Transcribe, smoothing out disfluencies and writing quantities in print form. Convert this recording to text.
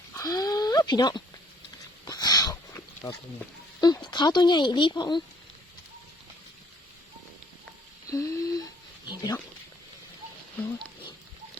อ้า พี่น้อง ปลาขาว ขาวตัวใหญ่ ขาวตัวใหญ่อีหลีพ่อ นี่พี่น้อง โอ้ นี่